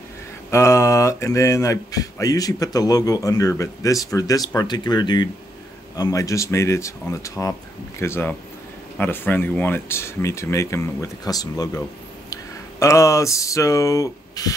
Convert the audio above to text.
And then I usually put the logo under, but for this particular dude, I just made it on the top because I had a friend who wanted me to make him with a custom logo. So.